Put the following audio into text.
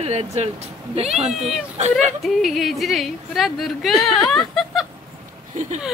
Result ଦେଖନ୍ତୁ। ପୁରା ଠିକ ହେଇଛି ରେ, ପୁରା ଦୁର୍ଗା।